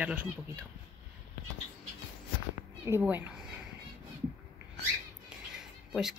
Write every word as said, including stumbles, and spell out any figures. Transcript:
Un poquito. Y bueno, pues.